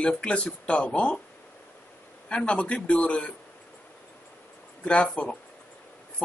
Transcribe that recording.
லெஃப்ட்ல ஷிஃப்ட் ஆகும். அண்ட் நமக்கு இப்படி ஒரு கிராஃப் வரும்.